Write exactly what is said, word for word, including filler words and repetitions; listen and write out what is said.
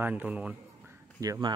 บ้านตรงนู้น เยอะมาก